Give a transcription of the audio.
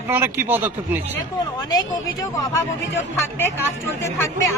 আপনারা কি পদক্ষেপ নিচ্ছেন? দেখুন, অনেক অভিযোগ, অভাব অভিযোগ থাকবে, কাজ চলতে থাকবে।